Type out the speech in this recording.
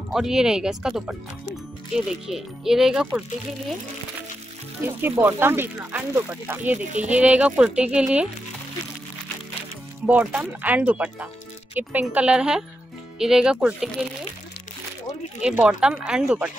और ये रहेगा इसका दुपट्टा। ये देखिए, ये रहेगा कुर्ती के लिए, इसकी बॉटम एंड दुपट्टा। ये देखिए, ये रहेगा कुर्ती के लिए बॉटम एंड दुपट्टा। ये पिंक कलर है, ये रहेगा कुर्ती के लिए, ये बॉटम एंड dupatta.